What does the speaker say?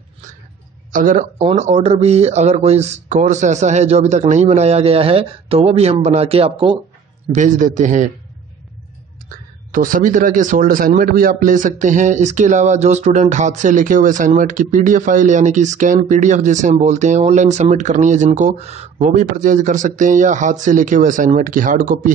अगर on order भी अगर कोई कोर्स ऐसा है जो अभी तक नहीं बनाया गया है तो वो भी हम बना के आपको भेज देते हैं। तो सभी तरह के सोल्ड असाइनमेंट भी आप ले सकते हैं। इसके अलावा जो स्टूडेंट हाथ से लिखे हुए असाइनमेंट की पीडीएफ फाइल यानी कि स्कैन पीडीएफ जिसे हम बोलते हैं, ऑनलाइन सबमिट करनी है जिनको, वो भी परचेज कर सकते हैं, या हाथ से लिखे हुए असाइनमेंट की हार्ड कॉपी।